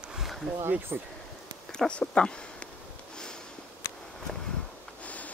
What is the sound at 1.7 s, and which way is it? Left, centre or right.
Speech, centre.